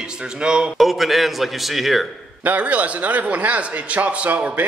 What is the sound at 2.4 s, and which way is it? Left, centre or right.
A man's voice, right.